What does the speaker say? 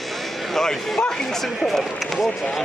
Oh, fucking superb. Well done.